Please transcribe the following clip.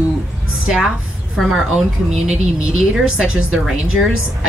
Staff from our own community mediators, such as the Rangers.